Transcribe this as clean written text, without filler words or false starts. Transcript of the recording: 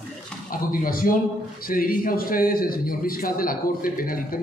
A continuación, se dirige a ustedes el señor fiscal de la Corte Penal Internacional.